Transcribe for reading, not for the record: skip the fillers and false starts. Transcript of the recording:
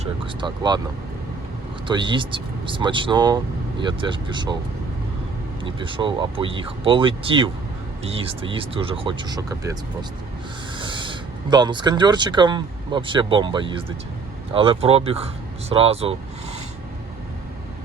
Що якось так. Ладно. Хто їсть, смачного, я теж пішов. Не пішов, а поїхав. Полетів їсти. Їсти вже хочу, що капець просто. Да, ну з кондьорчиком вообще бомба їздить. Але пробіг сразу.